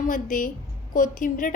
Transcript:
मध्ये कोथिंबीर.